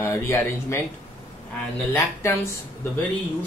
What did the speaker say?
Rearrangement. And the lactams, the very